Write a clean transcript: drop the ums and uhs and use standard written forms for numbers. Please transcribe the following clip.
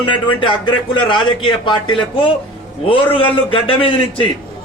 ఉన్నటువంటి అగ్రకుల రాజకీయ పార్టీలకు ఓరుగల్లు గడ్డ మీద నుంచి